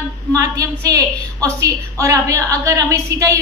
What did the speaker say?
माध्यम से, और अभी अगर हमें सीधा ही।